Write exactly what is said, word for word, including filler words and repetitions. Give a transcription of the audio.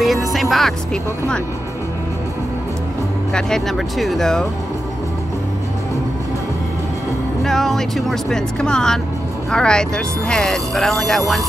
Be in the same box, people. Come on. Got head number two, though. No, only two more spins. Come on. All right, there's some heads, but I only got one.